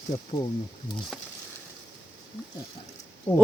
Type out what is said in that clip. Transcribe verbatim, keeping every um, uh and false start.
Це повно кругом.